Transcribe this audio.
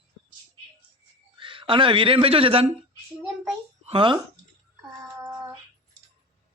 અને વિરેનભાઈ જો જતાન? હા.